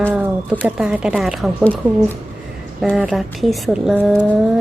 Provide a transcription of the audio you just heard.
วตุ๊กตากระดาษของคุณครู น่ารักที่สุดเล